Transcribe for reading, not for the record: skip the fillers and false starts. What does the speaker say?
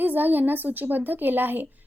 यांना सूचीबद्ध केलं आहे.